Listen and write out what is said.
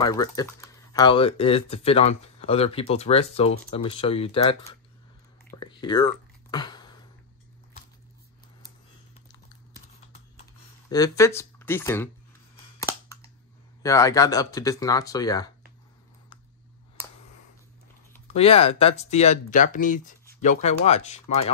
How it is to fit on other people's wrists. So let me show you that right here. It fits decent. Yeah, I got it up to this notch, so yeah. Well, yeah, that's the Japanese Yo-kai Watch. My